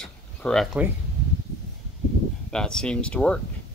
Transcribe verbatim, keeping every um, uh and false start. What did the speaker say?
Correctly. That seems to work.